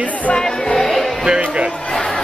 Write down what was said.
Very good.